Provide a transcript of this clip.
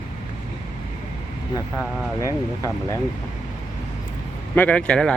ราคาแรงอยู่ราคามาแรง ไม่กำลังใจหลายๆ